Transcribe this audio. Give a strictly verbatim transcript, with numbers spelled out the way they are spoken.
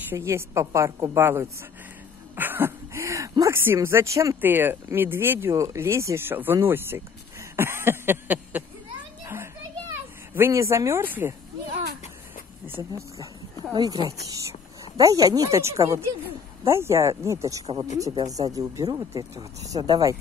Еще есть по парку, балуются. Максим, зачем ты медведю лезешь в носик? Вы не замерзли? Нет. Не замерзли? Ну, играйте еще. Да, я ниточка вот. Да, я ниточка вот у тебя сзади уберу вот эту вот. Все, давай.